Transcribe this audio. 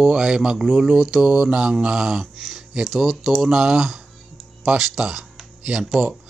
Ay magluluto ng ito, tuna pasta. Yan po.